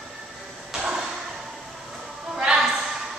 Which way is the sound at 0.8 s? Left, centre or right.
Centre.